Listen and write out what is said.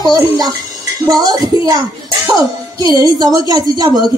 无去啦，无去啦。好，既然你查某囝真正无去。